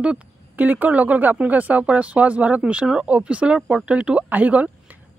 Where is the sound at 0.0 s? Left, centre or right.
Centre.